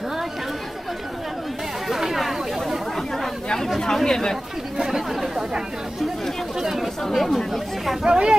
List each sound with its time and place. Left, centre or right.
1.9 s chatter: centre
3.8 s chatter: centre
4.7 s chatter: centre
6.6 s chatter: centre
8.0 s speech: right